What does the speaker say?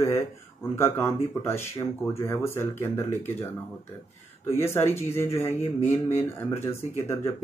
है उनका काम भी पोटाशियम को जो है वो सेल के अंदर लेके जाना होता है। तो ये सारी चीज़ें जो हैं ये main main emergency के अंदर जब।